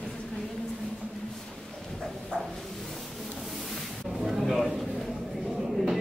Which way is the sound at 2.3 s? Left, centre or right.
Left.